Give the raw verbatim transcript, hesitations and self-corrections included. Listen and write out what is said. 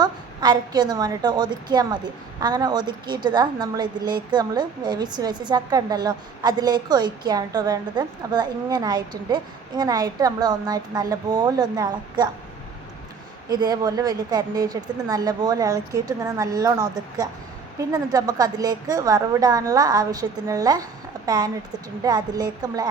അരയ്ക്കൊന്നും വേണ്ട കേട്ടോ, ഒതുക്കിയാൽ മതി. അങ്ങനെ ഒതുക്കിയിട്ട് ഇതാ നമ്മൾ ഇതിലേക്ക് നമ്മൾ വേവിച്ച് വെച്ച ചക്ക ഉണ്ടല്ലോ അതിലേക്ക് ഒഴിക്കുകയാണ് കേട്ടോ വേണ്ടത്. അപ്പോൾ ഇങ്ങനെ ആയിട്ടുണ്ട്. ഇങ്ങനെ ആയിട്ട് നമ്മൾ ഒന്നായിട്ട് നല്ലപോലെ ഒന്ന് ഇളക്കുക. ഇതേപോലെ വലിയ കരണ്ടി വെച്ചെടുത്തിട്ട് നല്ലപോലെ ഇളക്കിയിട്ട് ഇങ്ങനെ നല്ലോണം ഒതുക്കുക. പിന്നെ എന്നിട്ട് നമുക്കതിലേക്ക് വറവിടാനുള്ള ആവശ്യത്തിനുള്ള പാൻ എടുത്തിട്ടുണ്ട്. അതിലേക്ക് നമ്മൾ